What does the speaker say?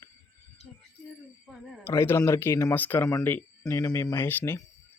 రైతులందరికీ నమస్కారం అండి. నేను మీ మహేష్ని.